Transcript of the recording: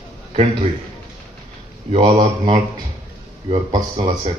Country. You all are not your personal asset.